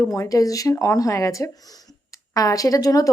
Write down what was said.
Monetization on হয়ে গেছে। আর সেটার জন্য।